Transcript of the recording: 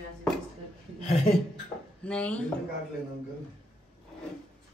नहीं। काट लेना अंकल।